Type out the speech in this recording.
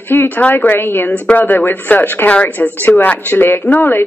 Few Tigrayans brother with such characters to actually acknowledge.